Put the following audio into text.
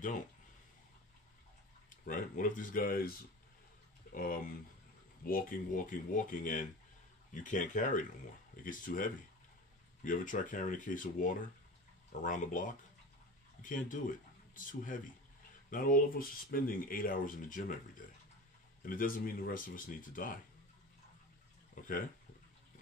Don't. Right? What if these guys walking, walking, walking, and you can't carry it no more? It gets too heavy. You ever try carrying a case of water around the block? You can't do it. It's too heavy. Not all of us are spending 8 hours in the gym every day. And it doesn't mean the rest of us need to die. Okay?